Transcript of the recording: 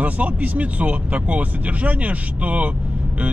Разослал письмецо такого содержания, что